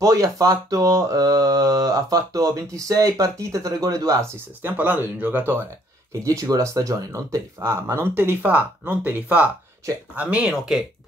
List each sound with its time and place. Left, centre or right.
0.0 s speech: right
4.6 s speech: right
6.2 s speech: right; by 10.7 s centre